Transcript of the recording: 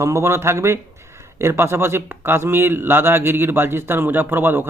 সম্ভাবনা থাকবে। এর পাশাপাশি কাশ্মীর, লাদাখ, গিলগিট, বালতিস্তান, মুজাফফরাবাদ।